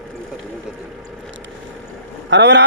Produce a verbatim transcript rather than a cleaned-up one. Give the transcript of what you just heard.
Harap na.